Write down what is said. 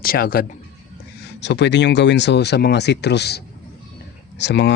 Siya agad. So pwede nyong gawin sa mga citrus, sa mga